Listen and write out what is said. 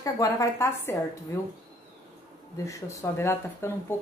Que agora vai tá certo, viu? Deixa eu só ver lá, tá ficando um pouco.